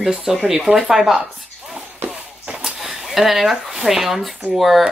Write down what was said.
This is so pretty for like $5. And then I got crayons for